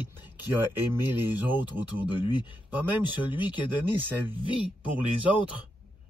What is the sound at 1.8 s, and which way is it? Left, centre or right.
Speech, centre.